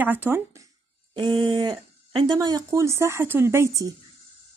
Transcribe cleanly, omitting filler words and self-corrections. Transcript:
عندما يقول ساحة البيت.